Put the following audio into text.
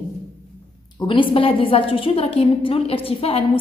وبالنسبة لهاد les altitudes راه كيمثلوا الارتفاع عن.